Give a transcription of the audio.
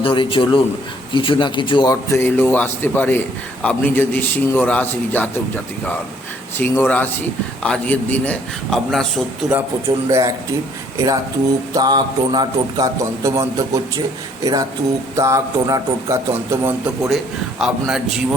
ধরে চলুন, কিছু না কিছু অর্থ এলেও আসতে পারে। আপনি যদি সিংহ রাশির জাতক জাতিকা হন, সিংহ রাশি আজকের দিনে আপনার শত্রুরা প্রচণ্ড অ্যাক্টিভ। এরা তুক তাক টোনা টোটকা তন্ত্রমন্ত্র করছে। এরা তুক তাক টোনা টোটকা তন্ত্রমন্ত্র করে আপনার জীবন।